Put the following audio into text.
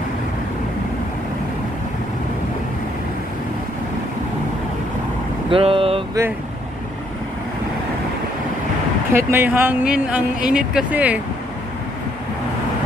Grabe. Kahit may hangin, ang init kasi.